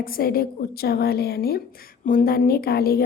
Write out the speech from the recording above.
సైడే కూర్చోవాలి అని. ముందన్నీ ఖాళీగా.